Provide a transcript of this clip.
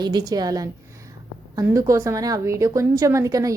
ఇది చేయాలని. అందుకోసమని ఆ వీడియో కొంచెం మందికైనా.